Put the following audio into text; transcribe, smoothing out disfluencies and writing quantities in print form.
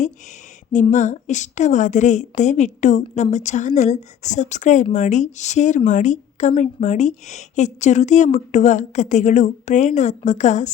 ನಿಮ್ಮ ಇಷ್ಟವಾದರೆ ದಯವಿಟ್ಟು ನಮ್ಮ ಚಾನಲ್ ಸಬ್ಸ್ಕ್ರೈಬ್ ಮಾಡಿ, ಶೇರ್ ಮಾಡಿ, ಕಮೆಂಟ್ ಮಾಡಿ. ಹೆಚ್ಚು ಹೃದಯ ಮುಟ್ಟುವ ಕತೆಗಳು, ಪ್ರೇರಣಾತ್ಮಕ.